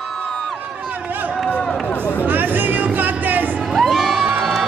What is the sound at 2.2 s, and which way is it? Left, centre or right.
Music, right.